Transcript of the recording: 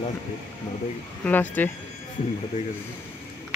Last day.